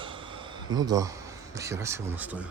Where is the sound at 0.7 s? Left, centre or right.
Centre.